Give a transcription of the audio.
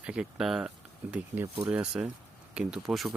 এক একটা দিক নিয়ে পড়ে আছে, কিন্তু পশু।